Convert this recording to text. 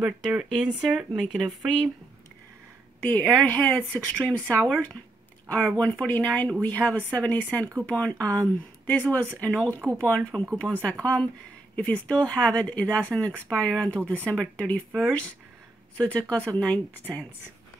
Third insert, make it a free. The Airheads Extreme Sour are $1.49. We have a 70-cent coupon. This was an old coupon from coupons.com. If you still have it, it doesn't expire until December 31st, so it's a cost of 9 cents.